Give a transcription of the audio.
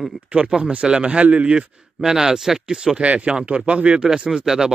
Torpaq məsələmi həll eləyib, mənə 8 sot həyətyanı torpaq verdirəsiniz. Dədə.